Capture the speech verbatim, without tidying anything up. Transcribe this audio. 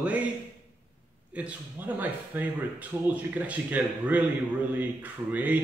Lathe, it's one of my favorite tools. You can actually get really, really creative.